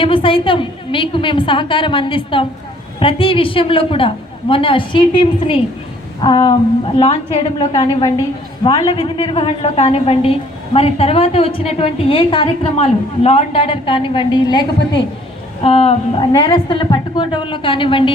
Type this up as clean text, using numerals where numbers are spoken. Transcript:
మేము సైతం మీకు మేము సహకారం అందిస్తాం ప్రతి విషయంలో కూడా. మొన్న షీ టీమ్స్ని లాంచ్ చేయడంలో కానివ్వండి, వాళ్ళ విధి నిర్వహణలో కానివ్వండి, మరి తర్వాత వచ్చినటువంటి ఏ కార్యక్రమాలు law and order కానివ్వండి, లేకపోతే నేరస్తులను పట్టుకోవడంలో కానివ్వండి.